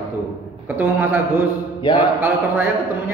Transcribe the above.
Ketemu Mas Agus. Ya. Kalau ke saya ketemunya.